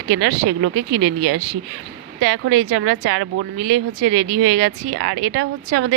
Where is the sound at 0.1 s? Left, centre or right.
Right.